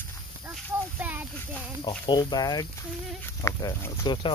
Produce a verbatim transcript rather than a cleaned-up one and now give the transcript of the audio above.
The whole bag again. A whole bag? Mm-hmm. Okay, let's go tell.